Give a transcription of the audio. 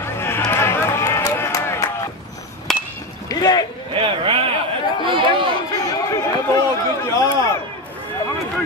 Hit it! Yeah, right. That's good ball. Good ball. Good job.